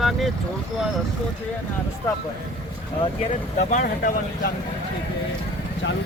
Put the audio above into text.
ને જોડતો આ રસ્તો છે અને આ રસ્તા પર અત્યારે દબાણ હટાવવાની કામગીરી છે તે ચાલુ.